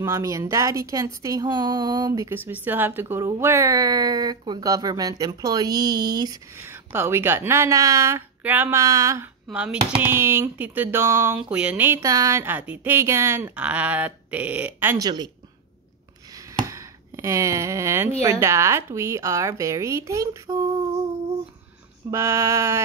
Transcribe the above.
Mommy and Daddy can't stay home because we still have to go to work. We're government employees. But we got Nana, Grandma, Mommy Jing, Tito Dong, Kuya Nathan, Ate Tegan, Ate Angelique. And for that, we are very thankful. Bye.